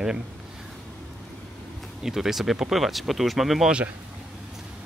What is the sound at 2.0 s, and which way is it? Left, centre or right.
Speech, centre.